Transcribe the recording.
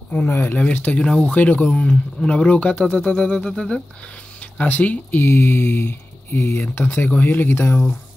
Le he abierto aquí un agujero con una broca, ta, ta, ta, ta, ta, ta, ta, así, y entonces he cogido y le he quitado.